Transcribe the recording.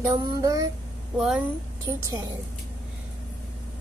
Number 1 to 10.